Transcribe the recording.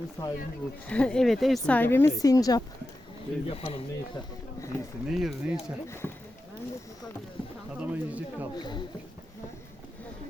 Evet, ev sahibimiz Sincap. Yapalım neyse. Neyse ne yer ne içer. Adama yiyecek kaldı.